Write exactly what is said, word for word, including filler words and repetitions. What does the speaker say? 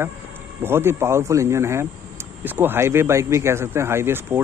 बहुत ही powerful engine है। इसको हाईवे बाइक भी कह सकते हैं, हाईवे स्पोर्ट्स।